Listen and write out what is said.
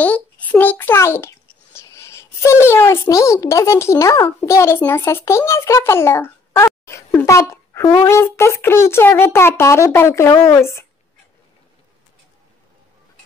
Snake slide. Silly old snake, doesn't he know there is no such thing as Gruffalo? Oh, but who is this creature with the terrible claws?